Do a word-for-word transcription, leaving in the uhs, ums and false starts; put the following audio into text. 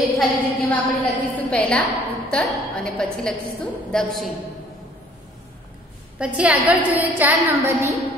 ખાલી જગ્યામાં આપણે લખીશું પહેલા ઉત્તર અને પછી લખીશું દક્ષિણ. પછી આગળ જોઈએ ચાર નંબરની.